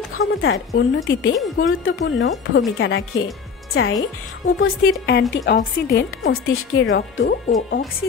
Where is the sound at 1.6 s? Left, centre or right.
Left.